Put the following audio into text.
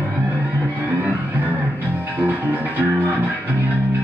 (no speech)